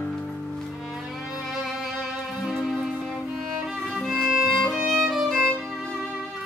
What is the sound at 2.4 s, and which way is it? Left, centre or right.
Music, centre.